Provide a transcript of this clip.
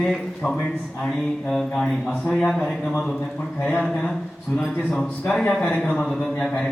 Comments आणि गाणी असं या कार्यक्रमात होत नाही, पण खऱ्या अर्थानं सुरांचे संस्कार या कार्यक्रमात होतात. या कार्यक्रमात.